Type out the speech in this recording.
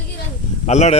ಅಲ್ಲೋಡೆ.